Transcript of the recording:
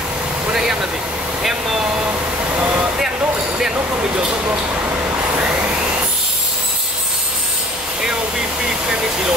Con này em là gì? Em đen đốt, chỉ có đen đốt không bình thường không thôi. LVP Chemical.